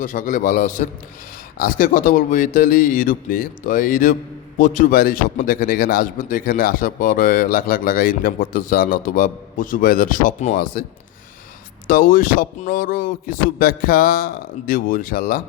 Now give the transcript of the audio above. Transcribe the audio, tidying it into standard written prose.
সকলে ভালো আছেন। আজকে কথা বলবো ইতালি ইউরোপ নিয়ে। তো ইউরোপ প্রচুর বাইরে স্বপ্ন দেখেন, এখানে আসবেন। তো এখানে আসার পর লাখ লাখ টাকা ইনকাম করতে চান অথবা প্রচুর বাইরের স্বপ্ন আছে, তো ওই স্বপ্নরও কিছু ব্যাখ্যা দিব ইনশাল্লাহ।